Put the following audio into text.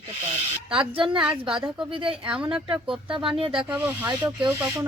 তার জন্য আজ বাঁধাকপি দিয়ে এমন একটা কোপ্তা বানিয়ে দেখাবো, হয়তো কেউ কখনো।